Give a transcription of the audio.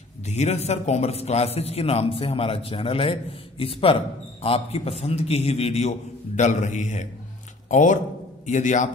धीरज sir commerce classes के नाम से हमारा चैनल है, इस पर आपकी पसंद की ही वीडियो डल रही है। और यदि आप